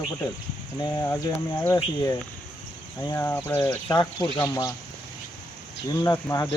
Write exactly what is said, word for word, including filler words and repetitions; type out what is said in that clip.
પટેલ અને આજે અમે આવ્યા છીએ અહીંયા આપણે શાખપુર ગામમાં ભીમનાથ મહાદેવ.